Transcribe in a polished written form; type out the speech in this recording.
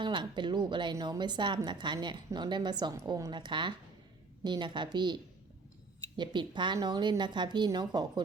างหลังเป็นรูปอะไรน้องไม่ทราบนะคะ เนี่ยน้องได้มาสององค์นะคะ นี่นะคะพี่ อย่าปิดพระน้องเล่นนะคะ พี่น้องขอคน